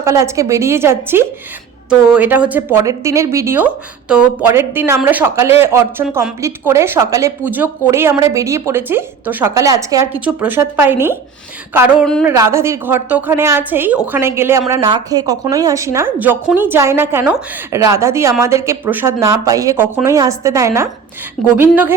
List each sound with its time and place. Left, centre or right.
0.0 s a woman's voice: centre